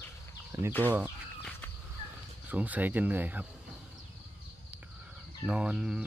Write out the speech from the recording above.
อันนี้ก็สงสัยจะเหนื่อยครับ นอน